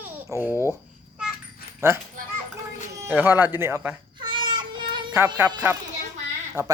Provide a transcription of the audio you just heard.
โอ้ นะ เออ ฮอลัดอยู่นี่ เอาไป ครับ ครับ ครับ เอาไป